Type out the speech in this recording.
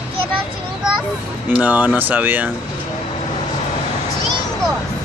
Quiero chingos. No, no sabía. Chingos.